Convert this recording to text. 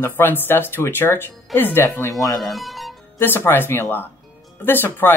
The front steps to a church is definitely one of them. This surprised me a lot. But this surprised